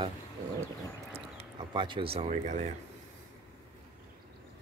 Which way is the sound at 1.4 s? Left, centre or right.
Centre.